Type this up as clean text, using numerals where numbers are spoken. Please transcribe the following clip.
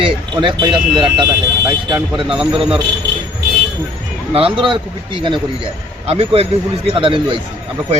অনেক বাইরা ছেলের আড্ডা থাকে, বাইক স্ট্যান্ড করে নানান ধরনের কুকীর্তি এখানে করি যায়। আমি কয়েকদিন পুলিশ দিয়ে খাদানি লইছি আমরা।